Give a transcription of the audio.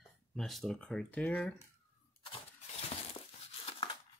Nice little card there.